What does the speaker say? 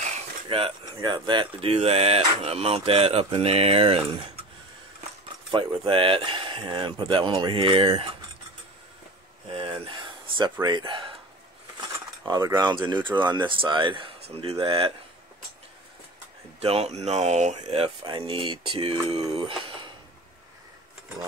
I got that to do that. I mount that up in there and fight with that, and put that one over here and separate all the grounds and neutral on this side. So I'm gonna do that. I don't know if I need to run.